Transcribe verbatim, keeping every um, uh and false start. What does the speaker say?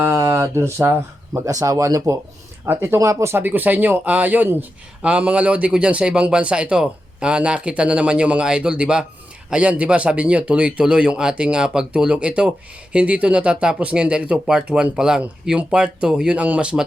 Dun sa mag-asawa, ano po. At ito nga po, sabi ko sa inyo, ah yun, ah, mga lodi ko dyan sa ibang bansa ito. Ah, nakita na naman yung mga idol, di ba? Ayan, di ba, sabi niyo, tuloy-tuloy yung ating ah, pagtulong. Ito, hindi ito natatapos ngayon dahil ito part one pa lang. Yung part two, yun ang mas